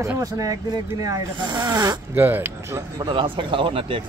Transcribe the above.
সমস্যা নাই, একদিন একদিনে আইটা। গুড। রাস্তা খাওয়া না ট্যাক্স।